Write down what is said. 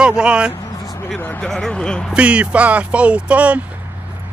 Run. Feed 5, 4 thumb.